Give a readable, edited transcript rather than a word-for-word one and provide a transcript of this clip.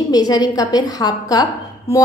Measuring কাপের half cup.